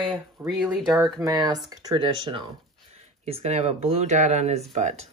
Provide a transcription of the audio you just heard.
Really dark mask, traditional. He's gonna have a blue dot on his butt.